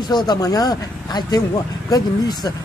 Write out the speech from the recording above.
Horas da manhã, aí tem uma grande missa.